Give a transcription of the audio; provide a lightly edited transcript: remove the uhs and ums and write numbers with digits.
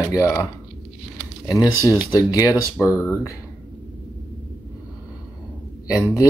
Guy. And this is the Gettysburg. And